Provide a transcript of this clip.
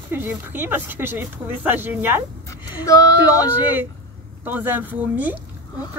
Que j'ai pris parce que j'ai trouvé ça génial. Non. Plonger dans un vomi.